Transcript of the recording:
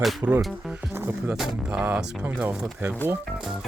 파이프를 옆에다 지금 다 수평 잡아서 대고.